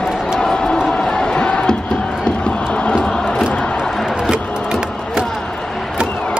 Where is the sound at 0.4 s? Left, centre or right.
Left.